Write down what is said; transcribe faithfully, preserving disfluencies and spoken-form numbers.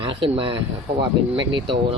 ขึ้นมา เพราะว่าเป็น magneto เนาะ